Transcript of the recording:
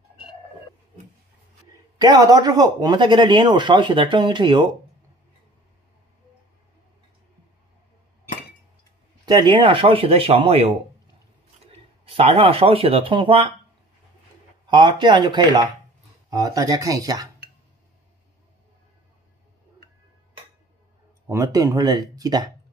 改好刀之后，我们再给它淋入少许的蒸鱼豉油，再淋上少许的小磨油，撒上少许的葱花，好，这样就可以了。好，大家看一下，我们炖出来的鸡蛋。